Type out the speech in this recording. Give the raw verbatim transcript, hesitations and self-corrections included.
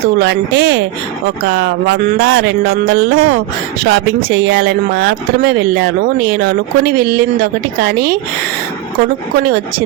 అంటే ఒక వంద రెండు వందల్లో షాపింగ్ చేయాలని మాత్రమే వెళ్ళాను. నేను అనుకుని వెళ్ళింది ఒకటి, కానీ కొనుక్కొని వచ్చింది.